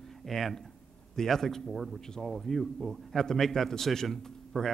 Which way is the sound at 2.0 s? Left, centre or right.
Centre.